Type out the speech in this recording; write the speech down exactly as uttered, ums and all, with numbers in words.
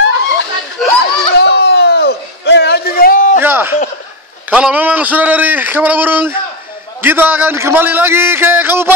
Ya, kalau memang sudah dari kepala burung, kita akan kembali lagi ke kabupaten.